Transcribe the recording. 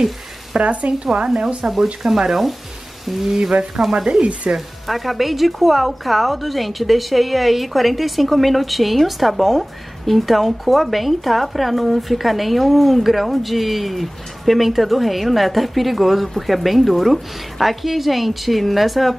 Pra acentuar, né, o sabor de camarão. E vai ficar uma delícia. Acabei de coar o caldo, gente. Deixei aí 45 minutinhos, tá bom? Então coa bem, tá? Pra não ficar nenhum grão de pimenta do reino, né? Até perigoso, porque é bem duro. Aqui, gente, nessa